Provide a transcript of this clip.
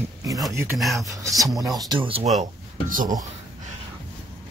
You know, you can have someone else do as well. So.